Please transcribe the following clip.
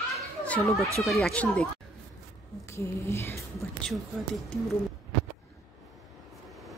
चलो बच्चों का रिएक्शन देख। ओके, बच्चों का देखती हूँ रूम।